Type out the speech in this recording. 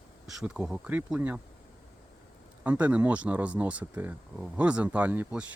швидкого кріплення. Антени можна розносити в горизонтальній площині.